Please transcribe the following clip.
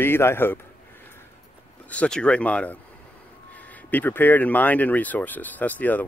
Be thy hope. Such a great motto. Be prepared in mind and resources. That's the other one.